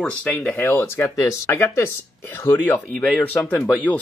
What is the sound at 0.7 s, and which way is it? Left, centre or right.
Speech, left.